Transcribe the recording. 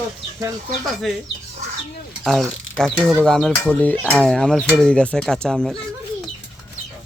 আর কাকি হলো আমের ফলি দিতেছে, কাঁচা আমের।